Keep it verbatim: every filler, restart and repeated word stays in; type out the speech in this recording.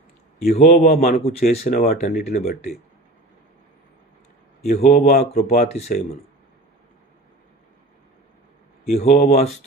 యెహోవా మనకు చేసిన వాటన్నిటిని బట్టి యెహోవా కృపాతిశయమును యెహోవా.